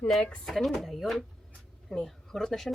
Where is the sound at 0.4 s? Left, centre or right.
Centre.